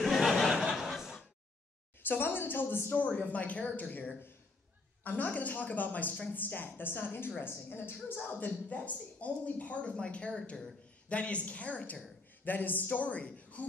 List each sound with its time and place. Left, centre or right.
0.0 s a sound: centre
2.0 s a man's voice: left
3.0 s a woman's voice: left